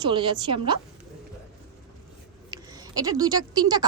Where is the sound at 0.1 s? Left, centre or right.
Centre.